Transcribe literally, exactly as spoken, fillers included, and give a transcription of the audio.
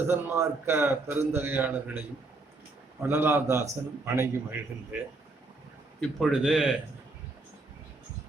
சன்மார்க்க பெருந்தகையாளர்களையும் வள்ளலார்தாசன் வணங்கி மகிழ்கின்றேன். இப்பொழுது.